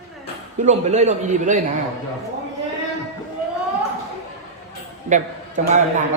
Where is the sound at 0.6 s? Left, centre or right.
Right.